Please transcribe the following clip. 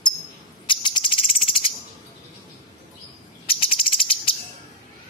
(no speech)